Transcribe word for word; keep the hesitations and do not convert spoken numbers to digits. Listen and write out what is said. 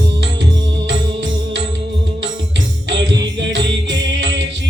ಅಡಿಗಡಿಗೆ.